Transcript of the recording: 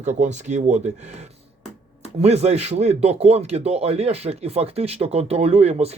Конські води. Ми зайшли до Конки, до Олешек і фактично контролюємо.